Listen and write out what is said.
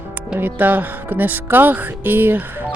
Та книжках і.